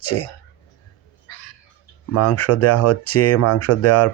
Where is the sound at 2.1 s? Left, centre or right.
Left.